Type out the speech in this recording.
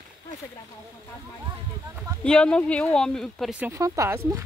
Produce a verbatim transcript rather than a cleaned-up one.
E eu não vi o homem, parecia um fantasma.